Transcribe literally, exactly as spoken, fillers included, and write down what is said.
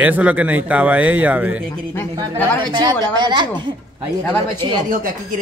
Eso es lo que necesitaba ella, ve. La barba de chivo, la barba de chivo. La barba de chivo. Ella dijo que aquí quiere.